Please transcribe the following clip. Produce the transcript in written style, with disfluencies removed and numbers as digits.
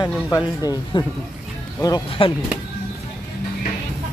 Yung balde. Urukan.